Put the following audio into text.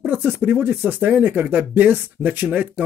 Процесс приводит в состояние, когда бес начинает